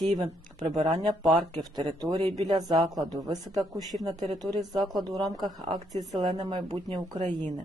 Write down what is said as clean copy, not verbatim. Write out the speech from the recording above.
Прибирання парків, території біля закладу, висадка кущів на території закладу у рамках акції «Зелене майбутнє України».